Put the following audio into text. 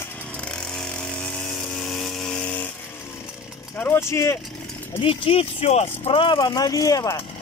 Короче, летит все справа налево.